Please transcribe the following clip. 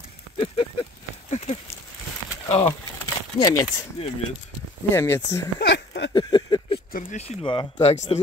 O, Niemiec. Niemiec. Niemiec. 42. Tak, 40.